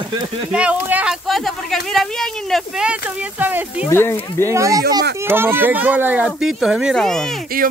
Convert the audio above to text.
Me jugué esa cosa porque mira, bien indefenso, bien suavecito. Bien, bien. Como que cola de gatito se mira. Sí. Y yo.